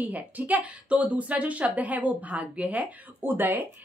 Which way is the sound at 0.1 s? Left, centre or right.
Right.